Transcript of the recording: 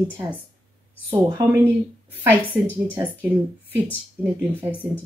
So how many 5 centimeters can you fit in a 25 centimeters?